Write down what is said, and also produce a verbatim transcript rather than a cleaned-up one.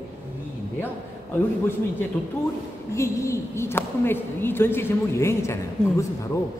이인데요. 어, 여기 보시면 이제 도토리, 이게 이, 이 작품의 이 전시 제목이 여행이잖아요. 음. 그것은 바로.